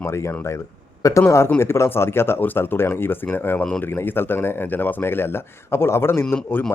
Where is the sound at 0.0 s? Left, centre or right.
Left.